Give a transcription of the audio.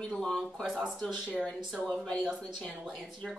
Read along. Of course, I'll still share, and so everybody else on the channel will answer your